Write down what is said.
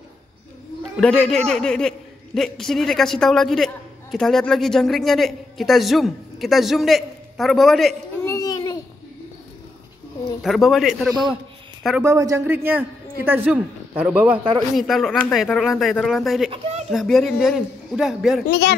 Udah, Dek, Dek, Dek, Dek, Dek. Dek, sini Dek, kasih tahu lagi, Dek. Kita lihat lagi jangkriknya, Dek. Kita zoom, Dek. Taruh bawah, Dek. Ini. Taruh bawah, Dek, taruh bawah. Taruh bawah jangkriknya. Kita zoom. Taruh bawah, taruh ini, taruh lantai, taruh lantai, taruh lantai, Dek. Nah, biarin, biarin. Udah, biar. Ini.